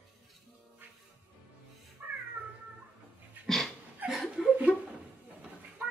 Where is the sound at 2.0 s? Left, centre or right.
Right.